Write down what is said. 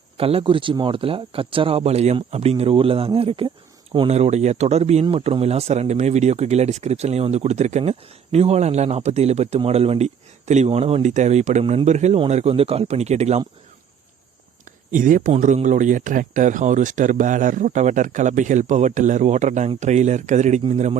கள்ளக்குறிச்சி மாவட்டத்தில் கச்சராபாளையம் அப்படிங்கிற ஊரில் தாங்க இருக்குது. ஓனருடைய தொடர்பு எண் மற்றும் விலாசம் ரெண்டுமே வீடியோக்கு கீழே டிஸ்கிரிப்ஷன்லேயும் வந்து கொடுத்துருக்காங்க. நியூ ஹாலாண்டில் 4710 மாடல் வண்டி, தெளிவான வண்டி தேவைப்படும் நண்பர்கள் ஓனருக்கு வந்து கால் பண்ணி கேட்டுக்கலாம். இதே போன்று உங்களுடைய tractor, harvester, baler, rotavator, கலப்பைகள், power tiller, water tank, trailer, கதிரடிக்கும் இயந்திரம்.